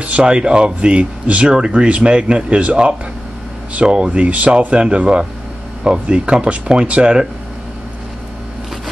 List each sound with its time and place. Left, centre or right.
0.0 s speech: right